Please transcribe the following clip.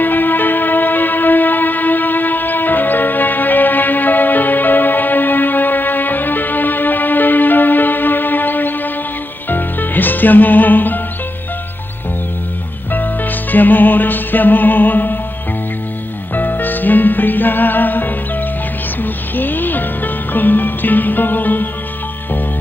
Este amor, este amor, este amor siempre irá Luis Miguel. Contigo.